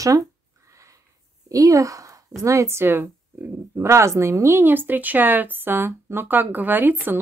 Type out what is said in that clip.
И, знаете, разные мнения встречаются, но, как говорится,